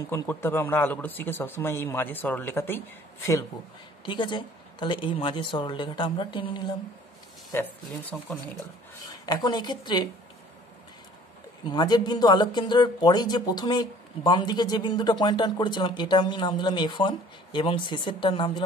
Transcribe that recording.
অঙ্কন করতে হবে। আমরা আলোকরশ্মিকে সবসময় এই মাঝের সরলরেখাতেই ফেলবো, ঠিক আছে? তাহলে এই মাঝের সরলরেখাটা আমরা টেনে নিলাম, ব্যাস লেন্স অঙ্কন হয়ে গেল। এখন এক্ষেত্রে মাঝের বিন্দু আলোক কেন্দ্রের পরেই যে প্রথমে বাম দিকে যে বিন্দুটা পয়েন্ট আউট করেছিলাম, এটা আমি নাম দিলাম F1 এবং শেষেরটার নাম দিলাম।